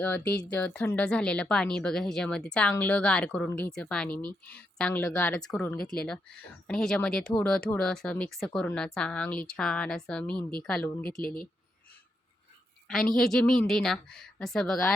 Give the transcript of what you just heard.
ते थंड झालेलं पाणी बघा ह्याच्यामध्ये चांगलं गार करून घ्यायचं पाणी. मी चांगलं गारच करून घेतलेलं आणि ह्याच्यामध्ये थोडं थोडं असं मिक्स करून ना चांगली छान असं मेहंदी कालवून घेतलेली. आणि हे जे मेहंदी ना असं बघा.